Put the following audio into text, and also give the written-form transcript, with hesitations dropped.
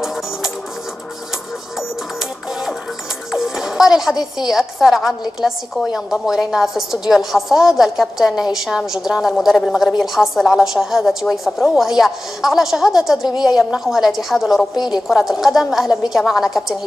وللحديث أكثر عن الكلاسيكو ينضم إلينا في استوديو الحصاد الكابتن هشام جدران، المدرب المغربي الحاصل على شهادة يويفا برو، وهي أعلى شهادة تدريبية يمنحها الاتحاد الأوروبي لكرة القدم. أهلا بك معنا كابتن.